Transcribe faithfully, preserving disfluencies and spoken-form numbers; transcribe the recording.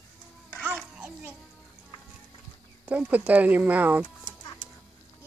Don't put that in your mouth.